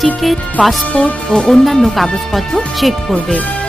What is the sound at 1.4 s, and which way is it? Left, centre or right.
Speech, centre.